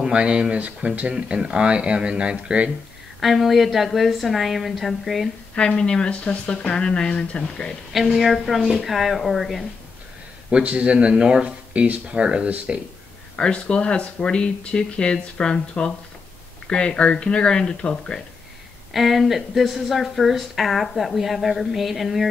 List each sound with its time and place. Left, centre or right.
0.0 s speech: centre
3.2 s a woman's voice: centre
5.5 s speech: centre
7.9 s a woman's voice: centre
10.5 s speech: right
13.4 s speech: left
18.9 s a woman's voice: centre